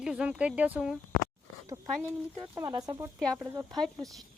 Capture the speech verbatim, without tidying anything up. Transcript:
એટલું ઝૂમ કરી દઉં છું હું. તો ફાઇનલી મિત્રો, તમારા સપોર્ટથી આપણે જો ફાટલું.